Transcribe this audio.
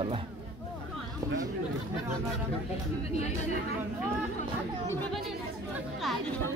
ल।